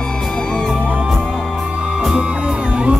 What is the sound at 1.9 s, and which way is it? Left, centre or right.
Music, centre.